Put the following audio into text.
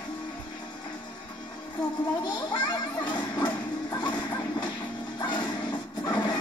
Get ready, fight!